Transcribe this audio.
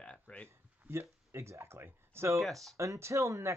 That, right? Yeah, exactly. So guess. Until next.